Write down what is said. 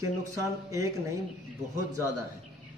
के नुकसान एक नहीं बहुत ज़्यादा है।